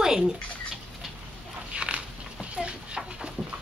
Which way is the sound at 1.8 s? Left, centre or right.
Right.